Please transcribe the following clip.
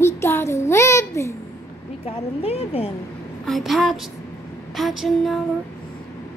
We got 11. We got 11. I patch another.